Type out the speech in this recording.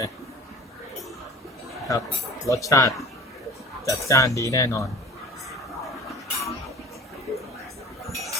ครับ รสชาติ จัดจ้านดีแน่นอน